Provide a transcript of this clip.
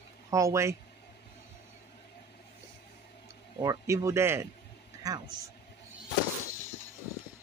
Hallway or Evil Dead House.